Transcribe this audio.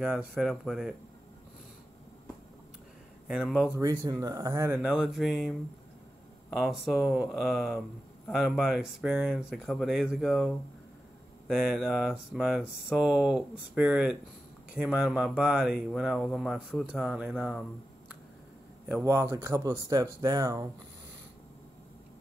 Got fed up with it. And the most recent, I had another dream also, out of body experience a couple days ago, that my soul spirit came out of my body when I was on my futon, and it walked a couple of steps down.